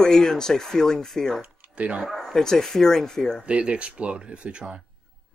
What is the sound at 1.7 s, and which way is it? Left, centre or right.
Speech, right.